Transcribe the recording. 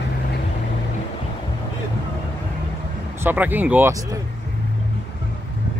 Só pra quem gosta.